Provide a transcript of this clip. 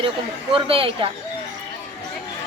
এরকম করবে এটা।